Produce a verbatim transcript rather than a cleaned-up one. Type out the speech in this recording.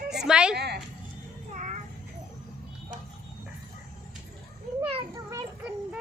Smile.